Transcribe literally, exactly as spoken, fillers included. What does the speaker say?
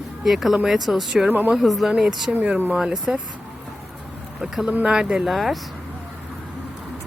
Yakalamaya çalışıyorum ama hızlarına yetişemiyorum maalesef. Bakalım neredeler?